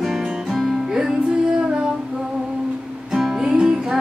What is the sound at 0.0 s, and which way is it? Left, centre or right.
Music, centre.